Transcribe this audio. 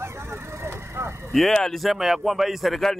Yeye alisema ya kwamba hii serikali.